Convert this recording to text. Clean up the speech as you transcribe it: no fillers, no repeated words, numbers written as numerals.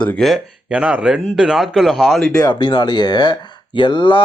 இருக்கு. ஏன்னா 2 நாட்கள் ஹாலிடே அப்படின்னாலேயே எல்லா